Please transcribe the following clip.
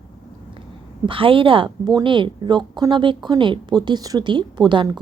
ভাইয়েরা বোনের রক্ষণাবেক্ষণের প্রতিশ্রুতি প্রদান।